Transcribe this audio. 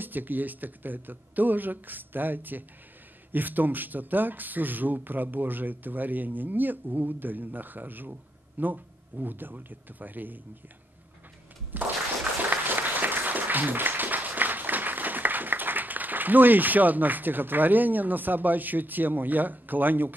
Есть, так это тоже кстати. И в том, что так сужу про Божие творение, не удаль нахожу, но удовлетворение. Ну и еще одно стихотворение на собачью тему я клоню к